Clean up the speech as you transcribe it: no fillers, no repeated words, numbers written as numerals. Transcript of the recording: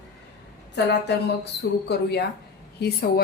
चला तर मग सुरू करूया. ही सव्वा.